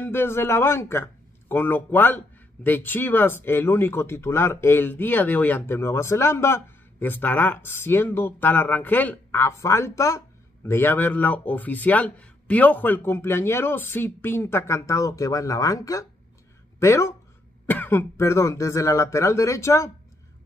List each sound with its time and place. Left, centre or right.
0.0 s speech: left
1.5 s speech: left
5.7 s speech: left
7.0 s speech: left
9.4 s speech: left
10.6 s a man's voice: left
13.0 s speech: left
14.9 s speech: left
16.8 s speech: left
17.6 s speech: left
18.2 s speech: left